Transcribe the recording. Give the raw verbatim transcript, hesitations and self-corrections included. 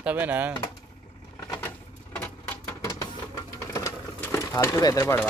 तबे ना, फालतू का इधर बढ़वा।